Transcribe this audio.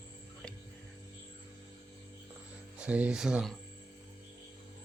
Size.